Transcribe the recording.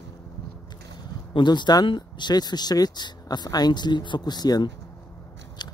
Und uns dann Schritt für Schritt auf eins fokussieren.